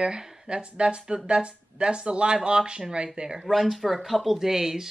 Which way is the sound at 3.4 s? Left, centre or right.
Centre.